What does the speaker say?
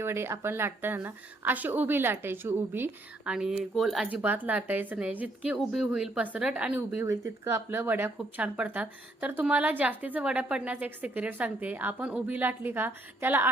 वडे आपण लाटताना अशी उभी लाटायची, उभी आणि गोल अजिबात लाटायचं नाही. जितकी उभी होईल, पसरट आणि उभी होईल, तितकं आपलं वड्या खूप छान पडतात. तर तुम्हाला जास्तीचं वड्या पडण्याचं एक सिक्रेट सांगते. आपण उभी लाटली का त्याला.